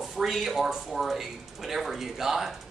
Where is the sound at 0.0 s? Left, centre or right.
Centre.